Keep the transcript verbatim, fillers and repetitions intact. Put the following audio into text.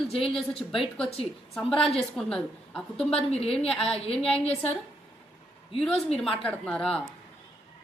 Jail చేసి వచ్చి బయటకు వచ్చి సంబరాలు చేసుకుంటున్నారు. ఆ కుటుంబాన్ని మీరు ఏం న్యా- ఏం న్యాయం చేశారు? ఈరోజు మీరు మాట్లాడుతున్నారా?